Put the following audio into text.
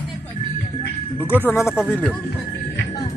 We go to another pavilion.